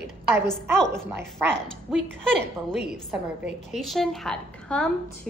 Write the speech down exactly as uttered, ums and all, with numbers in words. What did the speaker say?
I was out with my friend. We couldn't believe summer vacation had come to.